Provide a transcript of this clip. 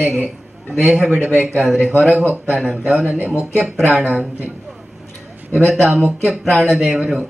ಹೇಗೆ ದೇಹ ಬಿಡಬೇಕಾದ್ರೆ ಹೊರಗೆ ಹೋಗ್ತಾನಂತೆ, ಅವನನ್ನೇ ಮುಖ್ಯ ಪ್ರಾಣ ಅಂತೀವಿ. ಇವತ್ತು ಆ ಮುಖ್ಯ ಪ್ರಾಣ ದೇವರು.